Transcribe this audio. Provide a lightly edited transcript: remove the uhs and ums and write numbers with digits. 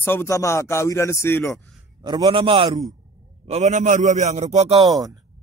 Sa botsa maaka o ira le selo. Re bona maru. Ba bona maru a bjang re kwa ka ona.